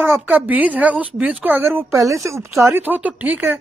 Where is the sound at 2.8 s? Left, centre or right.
Right.